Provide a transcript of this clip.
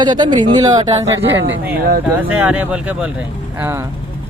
చెప్తే మీరు హిందీలో ట్రాన్స్లేట్ చేయండి. कहाँ से आ रहे हैं बोल के बोल रहे हैं। ఆ.